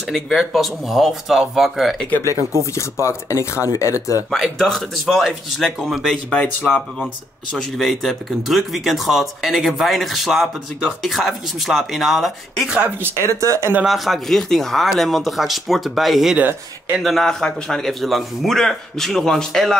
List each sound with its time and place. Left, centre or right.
0.1 s speech: centre
2.6 s speech: left
4.3 s speech: centre
12.7 s speech: right
13.2 s speech: right
13.8 s speech: centre
16.3 s speech: right
17.0 s speech: centre